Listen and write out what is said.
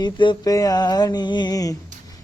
Pe ani.